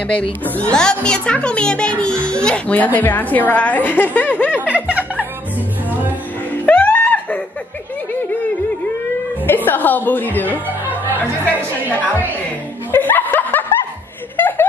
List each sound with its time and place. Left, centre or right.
0.1 s speech: centre
4.6 s music: centre
6.6 s music: left
9.7 s speech: left
12.9 s snicker: left
14.3 s a sound: left